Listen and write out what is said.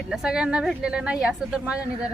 सगळ्यांना भेटलेलं नाही असं तर माझ्या निदर्शनास.